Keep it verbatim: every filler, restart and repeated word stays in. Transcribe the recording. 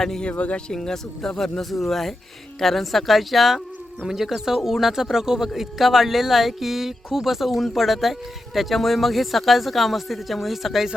आणि हे बघा, शेंगासुद्धा भरणं सुरू आहे, कारण सकाळच्या म्हणजे कसं उन्हाचा प्रकोप इतका वाढलेला आहे की खूप असं ऊन पडत आहे. त्याच्यामुळे मग हे सकाळचं काम असते, त्याच्यामुळे हे सकाळी.